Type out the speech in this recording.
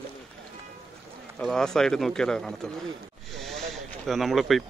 അത് ആ സൈഡ് നോക്കിയാലേ കാണത്തുള്ളൂ. നമ്മളിപ്പോൾ ഈ